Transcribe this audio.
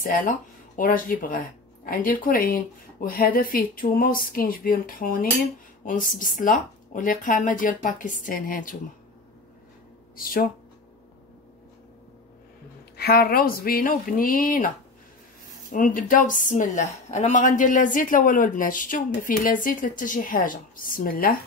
ساله وراجلي بغاة. عندي الكرعين، وهذا فيه الثومه والسكينجبير مطحونين ونص بصله ولقامه ديال باكستان. ها نتوما شو حارة وزوينه وبنينه. ونبداو بسم الله. أنا ما غندير لا زيت لا والو البنات، شفتوا ما فيه لا زيت لا حتى شي حاجة. بسم الله.